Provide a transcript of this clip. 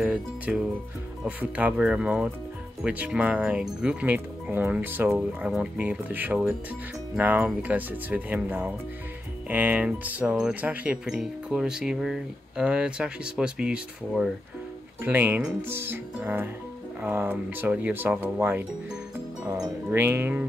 To a Futaba remote, which my groupmate owns, so I won't be able to show it now because it's with him now. And so it's actually a pretty cool receiver. It's actually supposed to be used for planes, so it gives off a wide range.